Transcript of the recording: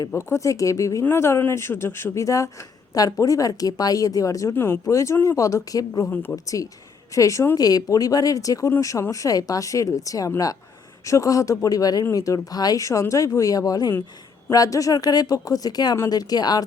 পক্ষ থেকে বিভিন্ন ধরনের সুযোগ সুবিধা তার পরিবারকে পাইয়ে দেওয়ার জন্য প্রয়োজনীয় পদক্ষেপ গ্রহণ করছি। সেই সঙ্গে পরিবারের যে কোনো সমস্যায় পাশে রয়েছে আমরা। শোকাহত পরিবারের মৃতর ভাই সঞ্জয় ভূঁইয়া বলেন, রাজ্য সরকারের পক্ষ থেকে আমাদেরকে।